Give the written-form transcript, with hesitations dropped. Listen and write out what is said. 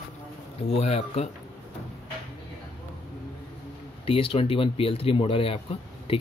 वो है आपका TS21 PL3 model है आपका, ठीक।